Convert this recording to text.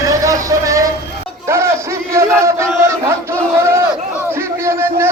যারা সিপিএম এর ভাঙচুর করে, সিপিএম এর।